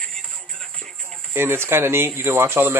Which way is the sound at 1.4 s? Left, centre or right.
Right.